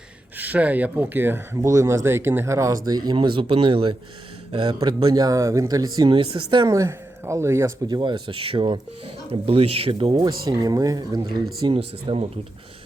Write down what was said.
Ще я поки були в нас деякі негаразди, і ми зупинили придбання вентиляційної системи, але я сподіваюся, що ближче до осені ми вентиляційну систему тут.